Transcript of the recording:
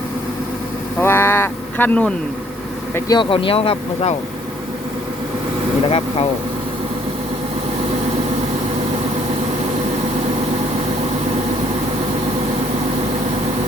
เพราะว่าขั้นนุ่น ไปเกี่ยวข้าวเหนียวครับเมื่อเช้า นี่แหละครับเขา